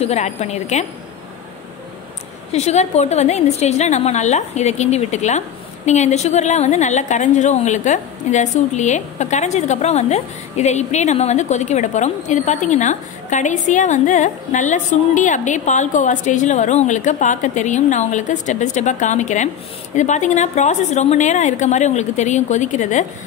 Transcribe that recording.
Sugar add பண்ணியிருக்கேன். So sugar போட்டு வந்து இந்த ஸ்டேஜில் நம்ம நல்லா இதை கிண்டி விட்டுக்கலாம். நீங்கள் இந்த சுகர்லாம் வந்து நல்லா கரைஞ்சிரும் உங்களுக்கு இந்த சூட்லேயே. இப்போ கரைஞ்சதுக்கப்புறம் வந்து இதை இப்படியே நம்ம வந்து கொதிக்க விட போகிறோம். இது பார்த்திங்கன்னா கடைசியாக வந்து நல்லா சுண்டி அப்படியே பால்கோவா ஸ்டேஜில் வரும். உங்களுக்கு பார்க்க தெரியும். நான் உங்களுக்கு ஸ்டெப் பை ஸ்டெப்பாக காமிக்கிறேன். இது பார்த்திங்கன்னா ப்ராசஸ் ரொம்ப நேரம் இருக்க மாதிரி உங்களுக்கு தெரியும் கொதிக்கிறது.